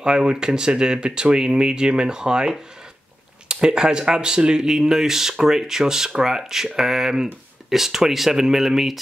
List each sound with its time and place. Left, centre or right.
0.0 s speech: centre
3.6 s speech: centre